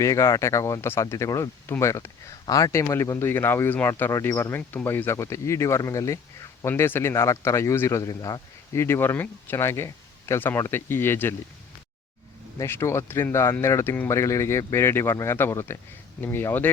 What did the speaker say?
ಬೇಗ ಅಟ್ಯಾಕ್ ಆಗುವಂಥ ಸಾಧ್ಯತೆಗಳು ತುಂಬ ಇರುತ್ತೆ. ಆ ಟೈಮಲ್ಲಿ ಬಂದು ಈಗ ನಾವು ಯೂಸ್ ಮಾಡ್ತಾ ಇರೋ ಡಿವಾರ್ಮಿಂಗ್ ತುಂಬ ಯೂಸ್ ಆಗುತ್ತೆ. ಈ ಡಿವಾರ್ಮಿಂಗಲ್ಲಿ ಒಂದೇ ಸಲ ನಾಲ್ಕು ಥರ ಯೂಸ್ ಇರೋದ್ರಿಂದ ಈ ಡಿವಾರ್ಮಿಂಗ್ ಚೆನ್ನಾಗಿ ಕೆಲಸ ಮಾಡುತ್ತೆ ಈ ಏಜಲ್ಲಿ. ನೆಕ್ಸ್ಟು 10ರಿಂದ 12 ತಿಂಗಳ ಮರಿಗಳಿಗೆ ಬೇರೆ ಡಿವಾರ್ಮಿಂಗ್ ಅಂತ ಬರುತ್ತೆ. ನಿಮಗೆ ಯಾವುದೇ.